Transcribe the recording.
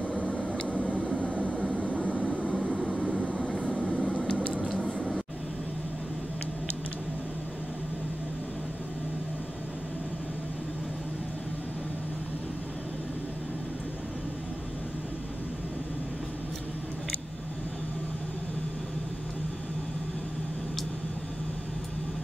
(no speech)